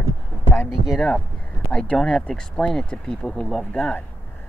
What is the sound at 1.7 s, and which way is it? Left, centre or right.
Speech, centre.